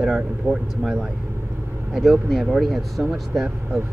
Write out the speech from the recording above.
That are important to my life. At Openly, I've already had so much theft of